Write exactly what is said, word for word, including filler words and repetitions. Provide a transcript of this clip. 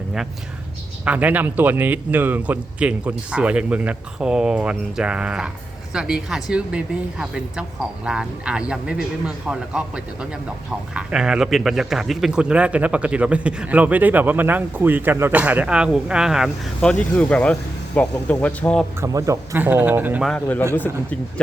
อย่างเงี้ย อ่ะแนะนำตัวนิดนึงคนเก่งคนสวยแห่งเมืองนครจ้า ค่ะสวัสดีค่ะ ชื่อเบเบ้ค่ะ เป็นเจ้าของร้านอ่ายำแม่เบเบ้เมืองคอนแล้วก็ก๋วยเตี๋ยวต้มยำดอกทองค่ะ อ่าเราเปลี่ยนบรรยากาศนี่เป็นคนแรกกันนะปกติเราไม่ เราไม่ได้แบบว่ามานั่งคุยกันเราจะถ่ายแต่อาหงอาหาร เพราะนี่คือแบบว่าบอกตรงๆว่าชอบคำว่าดอกทองมากเลย เรารู้สึกมันจริง